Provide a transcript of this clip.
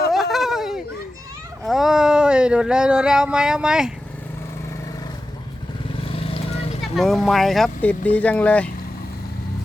ย โอ้ยดูดเลยดูดเลยเอาไหมเอาไหม มือใหม่ครับติดดีจังเลย